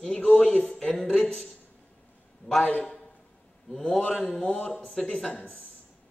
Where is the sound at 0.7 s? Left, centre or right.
Centre.